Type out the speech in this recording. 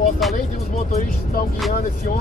Além de os motoristas que estão guiando esse ônibus.